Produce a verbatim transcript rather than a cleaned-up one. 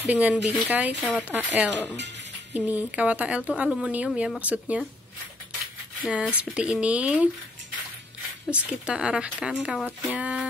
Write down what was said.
Dengan bingkai kawat A L. Ini kawat A L tuh aluminium ya maksudnya. Nah, seperti ini. Terus kita arahkan kawatnya.